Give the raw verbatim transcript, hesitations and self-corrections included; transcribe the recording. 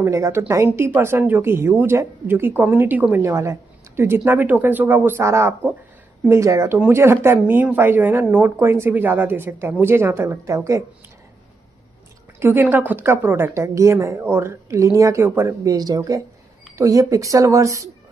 मिलेगा। तो ninety percent जो कि ह्यूज है, जो कि कम्युनिटी को मिलने वाला है। तो जितना भी टोकन्स होगा वो सारा आपको मिल जाएगा। तो मुझे लगता है मीम फाई जो है ना नोट कॉइन से भी ज़्यादा दे सकता है, मुझे जहाँ तक लगता है, ओके, क्योंकि इनका खुद का प्रोडक्ट है, गेम है और लिनिया के ऊपर बेस्ड है, ओके। तो ये पिक्सल वर्स।